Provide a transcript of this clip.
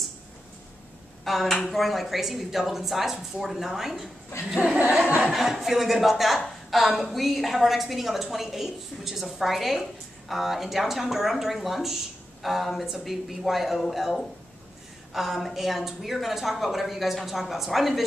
And we're growing like crazy. We've doubled in size from 4 to 9. Feeling good about that. We have our next meeting on the 28th, which is a Friday, in downtown Durham during lunch. It's a big BYOL. And we are going to talk about whatever you guys want to talk about. So I'm envisioning